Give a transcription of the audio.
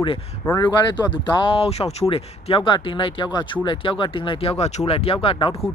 းတယ်။ ရိုနယ်ဒိုကလည်း သူကသူတောက်လျှောက်ချိုးတယ်။ တယောက်ကတင်လိုက် တယောက်ကချိုးလိုက် တယောက်ကတင်လိုက် တယောက်ကချိုးလိုက် တယောက်ကနောက်တစ်ခု။